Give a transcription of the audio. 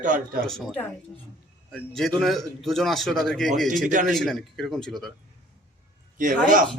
2টার সময়। 2টা 2:30টার সময়। যে দুজন আসলো তাদেরকে কি চিনতে পেরেছিলেন? কিরকম ছিল তারা? কে ওরা?